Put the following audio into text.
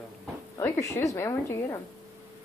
I like your shoes, man. Where'd you get them?